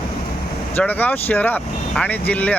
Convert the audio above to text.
जळगाव शहरात आणि जिल्ह्यात.